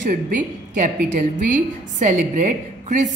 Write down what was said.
Should be capital. We celebrate Christmas.